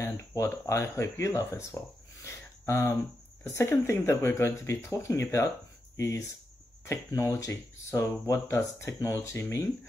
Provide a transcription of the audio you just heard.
And what I hope you love as well. The second thing that we're going to be talking about is technology. So what does technology mean?